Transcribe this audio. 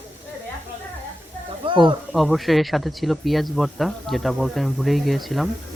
ও অবশ্যই এর সাথে ছিল পেঁয়াজ ভর্তা, যেটা বলতে আমি ভুলেই গিয়েছিলাম।